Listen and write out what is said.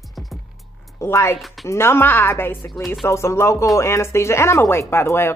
Like numb my eye basically. So some local anesthesia, and I'm awake by the way.